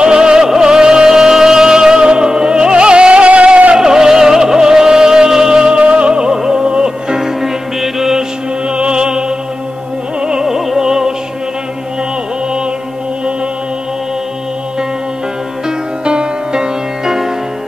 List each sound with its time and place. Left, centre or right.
0.0 s music: centre
3.7 s music: centre
5.6 s music: right; by 8.3 s centre
8.6 s music: right
10.2 s music: centre
16.0 s music: right